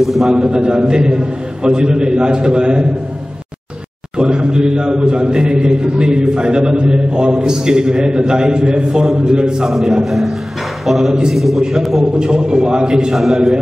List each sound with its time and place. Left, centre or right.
0.0 s a man's voice: centre
0.5 s a man's voice: right
4.2 s a man's voice: right
9.7 s a man's voice: centre
12.2 s a man's voice: centre
13.1 s a man's voice: centre